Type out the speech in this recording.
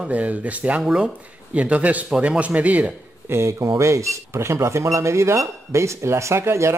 De este ángulo, y entonces podemos medir, como veis, por ejemplo, hacemos la medida, veis, la saca y ahora.